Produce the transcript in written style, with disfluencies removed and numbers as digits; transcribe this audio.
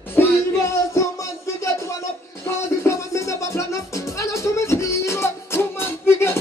Serious, woman, fi get one up. 'Cause it's a man me never plan up. And I to me serious, woman, fi get.